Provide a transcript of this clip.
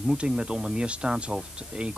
Ontmoeting met onder meer staatshoofd.